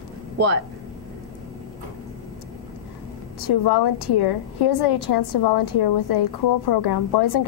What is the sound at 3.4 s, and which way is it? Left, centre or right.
A woman's voice, left.